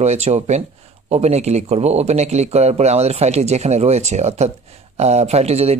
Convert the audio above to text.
রয়েছে ওপেন, ওপেনে ক্লিক করব। ওপেনে ক্লিক করার পরে আমাদের ফাইলটি যেখানে রয়েছে, অর্থাৎ ফাইলটি যদি